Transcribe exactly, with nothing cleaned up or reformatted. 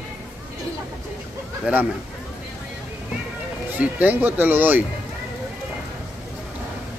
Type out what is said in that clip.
Espérame. Si tengo, te lo doy.